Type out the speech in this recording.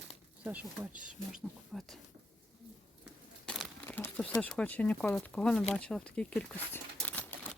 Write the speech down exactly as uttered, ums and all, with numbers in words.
Все, що хочеш, можна купити. Просто все, що хочеш, я ніколи такого не бачила в такій кількості.